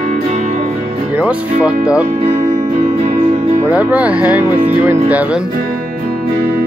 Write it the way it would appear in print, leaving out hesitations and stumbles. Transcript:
You know what's fucked up? Whenever I hang with you and Devin,